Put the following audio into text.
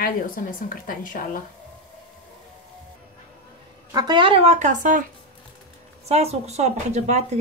Caadi u sameysan kartaa, insha Allah. Akhyaare, waa kaasaa, saasuu kusoo baxay jabaatiga.